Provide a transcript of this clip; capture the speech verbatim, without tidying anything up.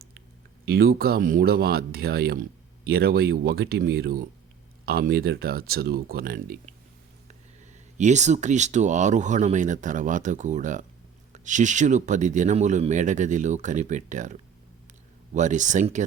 లూకా మూడవ అధ్యాయం ఇరవై ఒకటి మీరు ఆ మీదట చదువుకొనండి. యేసుక్రీస్తు ఆరోహణమైన తర్వాత కూడా శిష్యులు పది దినములు మేడగదిలో కనిపెట్టారు. వారి సంఖ్య.